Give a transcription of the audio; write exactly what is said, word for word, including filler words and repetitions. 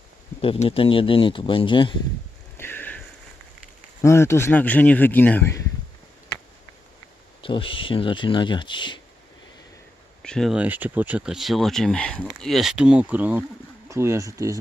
Pewnie ten jedyny tu będzie. No ale to znak, że nie wyginęły. Coś się zaczyna dziać. Trzeba jeszcze poczekać, zobaczymy. No, jest tu mokro, no, czuję, że to jest.